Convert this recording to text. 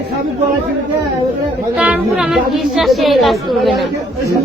তার উপর আমার বিশ্বাস সে কাজ করবে না।